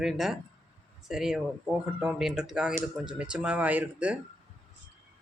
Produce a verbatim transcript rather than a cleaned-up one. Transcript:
இல்லை. சரி போகட்டும் அப்படின்றதுக்காக இது கொஞ்சம் மிச்சமாக ஆயிருக்குது.